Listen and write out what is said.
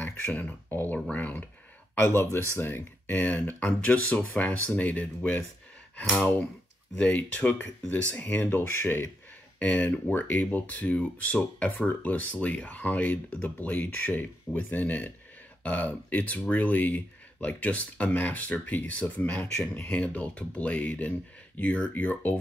Action all around. I love this thing, and I'm just so fascinated with how they took this handle shape and were able to so effortlessly hide the blade shape within it. It's really like just a masterpiece of matching handle to blade, and your